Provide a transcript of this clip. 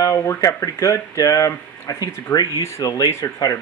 Worked out pretty good. I think it's a great use of the laser cutter.